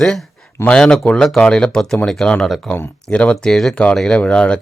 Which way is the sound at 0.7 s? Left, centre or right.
Centre.